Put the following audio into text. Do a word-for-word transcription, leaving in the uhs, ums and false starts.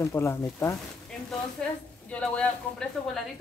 Por la mitad. Entonces yo la voy a comprar estos voladitos.